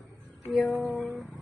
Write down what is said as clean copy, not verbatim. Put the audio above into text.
Yung